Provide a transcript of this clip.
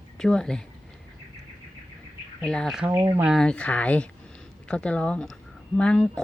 จั่วเลย เวลาเขามาขาย เขาจะร้องมัง